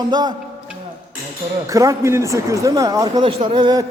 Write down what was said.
Anda krank milini söküyoruz değil mi? Arkadaşlar evet.